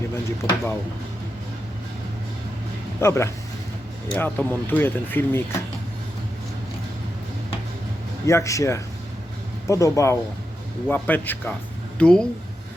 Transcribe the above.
Nie będzie podobało. Dobra, ja to montuję ten filmik. Jak się podobało, łapeczka w dół.